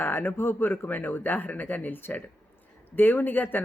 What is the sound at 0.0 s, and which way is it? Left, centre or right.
A woman's voice, left.